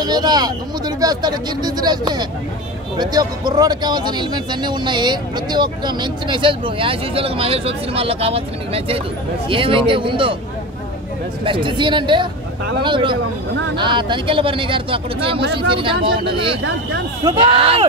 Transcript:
మీద దుమ్ము దులిపేస్తాడు కీర్తి సురేష్. ప్రతి ఒక్క కుర్రోడికి కావాల్సిన ఎలిమెంట్స్ అన్నీ ఉన్నాయి. ప్రతి ఒక్క మంచి message bro. As usual గా మహేష్ బాబు సినిమాల్లో కావాల్సిన మీకు మెసేజ్ ఏమైతే ఉందో బెస్ట్ సీన్ అంటే ఆ తనికెళ్ళ భరణి గారితో అక్కడ వచ్చే ఎమోషన్ సీన్ కానీ బాగుంటది.